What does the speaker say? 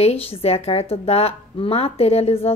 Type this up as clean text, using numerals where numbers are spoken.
Peixes é a carta da materialização.